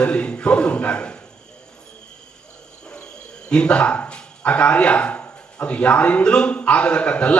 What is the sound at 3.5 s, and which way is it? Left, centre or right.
Speech, centre.